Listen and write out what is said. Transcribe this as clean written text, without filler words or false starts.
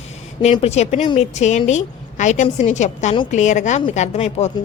నేను ఇప్పుడు చెప్పినవి మీరు చేయండి. ఐటమ్స్ నేను చెప్తాను క్లియర్గా, మీకు అర్థమైపోతుంది.